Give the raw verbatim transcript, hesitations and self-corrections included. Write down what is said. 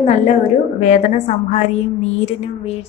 നല്ല ഒരു വേദന സംഹാരിയും നീരിനും വീഴ്ച.